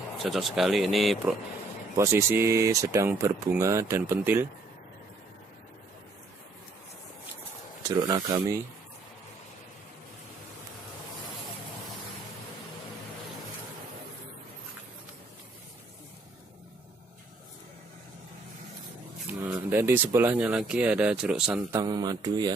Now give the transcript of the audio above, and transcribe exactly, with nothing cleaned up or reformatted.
Cocok sekali ini posisi sedang berbunga dan pentil. Jeruk nagami. Nah, dan di sebelahnya lagi ada jeruk santang madu ya.